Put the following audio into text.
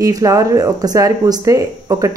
ఈ ఫ్లవర్ ఒక్కసారి పూస్తే ఒక